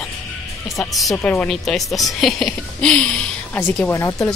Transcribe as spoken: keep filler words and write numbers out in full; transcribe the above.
Está súper bonito estos. Así que bueno, ahorita les